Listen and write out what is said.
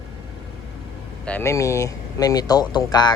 แต่ไม่มีโต๊ะตรงกลาง